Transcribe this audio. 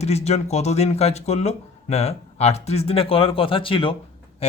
জন কতদিন কাজ করলো না, 38 দিনে করার কথা ছিল।